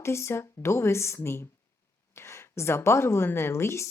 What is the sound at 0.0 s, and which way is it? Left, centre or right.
A woman's voice, left.